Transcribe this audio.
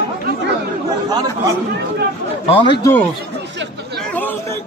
Հանեք դուրս։